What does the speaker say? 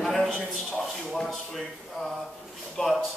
I had a chance to talk to you last week, but